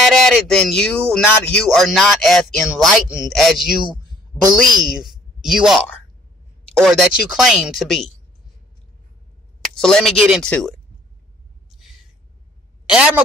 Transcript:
At it, then you are not as enlightened as you believe you are, or that you claim to be. So let me get into it. Admiral